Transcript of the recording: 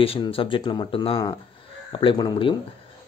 சப்ஜெக்டில் மட்டும்தான் அப்ளை பண்ண முடியும்.